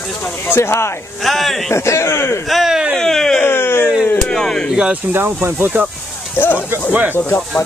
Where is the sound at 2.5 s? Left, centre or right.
Centre.